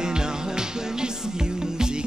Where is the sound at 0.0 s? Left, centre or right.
Centre.